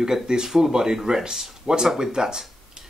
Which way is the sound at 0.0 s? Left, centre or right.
Centre.